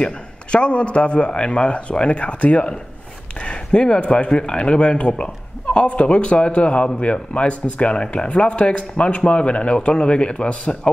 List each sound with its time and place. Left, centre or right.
0.0 s speech: left
7.9 s speech: left